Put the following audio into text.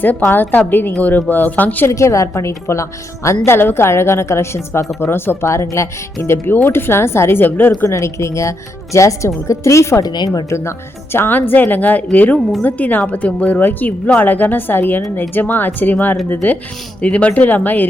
பார்த்தா அப்படியே நீங்கள் ஒரு ஃபங்க்ஷனுக்கே வேர் பண்ணிட்டு போகலாம். அந்த அளவுக்கு அழகான கலெக்ஷன்ஸ் பார்க்க போகிறோம். ஸோ பாருங்களேன், இந்த பியூட்டிஃபுல்லான சாரீஸ் எவ்வளோ இருக்குன்னு நினைக்கிறீங்க? ஜஸ்ட் உங்களுக்கு 349 மட்டும்தான். சான்ஸே இல்லைங்க. வெறும் 349 ரூபாய்க்கு இவ்வளோ அழகான சாரியானு நிஜமாக ஆச்சரியமாக இருந்தது. இது மட்டும் இல்லாமல்.